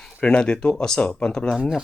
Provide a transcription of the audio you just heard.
प्रेरणा देतो, असं पंतप्रधानांनी.